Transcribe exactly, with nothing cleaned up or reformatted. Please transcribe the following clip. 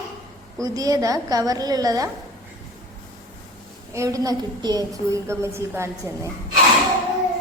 പുതിയതാ? കവറിലുള്ളതാ? എവിടുന്നാ കിട്ടിയേ ചൂയിങ്കമ്മച്ചി കാണിച്ചെന്നേ?